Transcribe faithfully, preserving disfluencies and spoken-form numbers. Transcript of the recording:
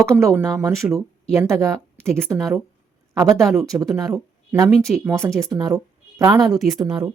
లోకంలో ఉన్న మనుషులు ఎంతగా తెగిస్తున్నారో, అబద్ధాలు చెబుతున్నారో, నమ్మించి మోసం చేస్తున్నారో, ప్రాణాలు తీస్తున్నారో.